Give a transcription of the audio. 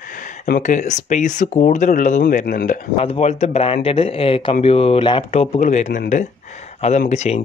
നമുക്ക് സ്പേസ് കൂടുതലുള്ളതും വരുന്നുണ്ട്. അതുപോലത്തെ ബ്രാൻഡഡ് ലാപ്ടോപ്പുകൾ വരുന്നുണ്ട്. അത് നമുക്ക് ചേഞ്ച്.